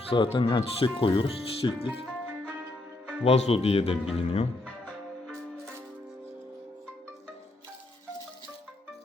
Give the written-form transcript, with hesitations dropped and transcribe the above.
Zaten yani çiçek koyuyoruz. Çiçeklik. Vazo diye de biliniyor.